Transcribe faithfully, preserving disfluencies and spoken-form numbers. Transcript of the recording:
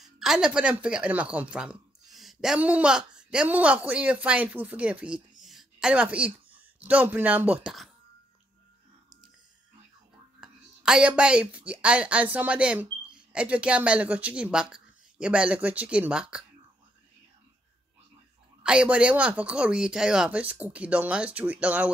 And enough of them forget where them come from. Them mama, them mama couldn't even find food for them to eat. And them have to eat dumpling and butter. And you buy, and, and some of them, if you can't buy like a chicken back, you buy like a chicken back. And you but they want for curry it, and you have to cook it down and stew it down.